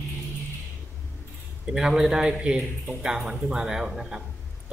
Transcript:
เห็นไหมครับเราจะได้ plane ตรงกลางมันขึ้นมาแล้วนะครับ